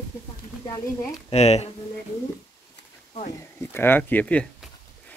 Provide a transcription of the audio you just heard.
Ali, né? É. Aquela janelinha. Olha. E caiu aqui, pia.